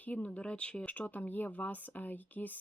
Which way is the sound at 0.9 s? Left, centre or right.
Left.